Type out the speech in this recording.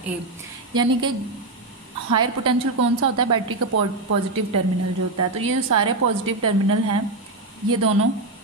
A। यानी कि higher potential कौन सा होता है, बैटरी का पॉजिटिव टर्मिनल जो होता है। तो ये जो सारे पॉजिटिव टर्मिनल हैं ये दोनों।